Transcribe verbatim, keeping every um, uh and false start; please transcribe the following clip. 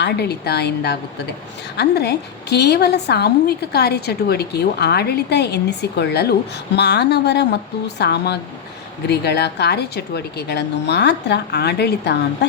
ಆಡಳಿತ ಎಂದಾಗುತ್ತದೆ. ಅಂದರೆ ಕೇವಲ ಸಾಮೂಹಿಕ ಕಾರ್ಯಚಟುವಟಿಕೆಯು ಆಡಳಿತ ಎನ್ನಿಸಿಕೊಳ್ಳಲು ಮಾನವರ ಮತ್ತು ಸಾಮಗ್ರಿಗಳ ಕಾರ್ಯಚಟುವಟಿಕೆಗಳನ್ನು ಮಾತ್ರ ಆಡಳಿತ ಅಂತ.